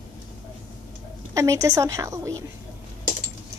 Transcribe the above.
I made this on Halloween.